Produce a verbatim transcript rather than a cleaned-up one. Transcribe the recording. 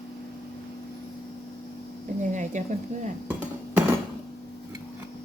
เป็นยังไงจ๊ะเพื่อนๆ